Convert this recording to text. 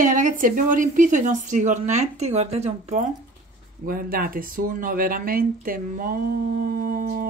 Bene ragazzi, abbiamo riempito i nostri cornetti, guardate un po', guardate, sono veramente